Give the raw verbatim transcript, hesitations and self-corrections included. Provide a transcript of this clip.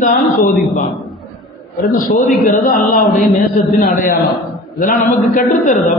தான் சோதிப்பான். பிறகு சோதிக்கிறது அல்லாஹ்வுடைய நேசத்தின் அடையாளம். இதெல்லாம் நமக்கு கற்றுத்தருது.